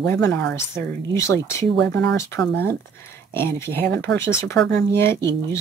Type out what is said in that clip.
Webinars, there are usually 2 webinars per month, and if you haven't purchased a program yet, you can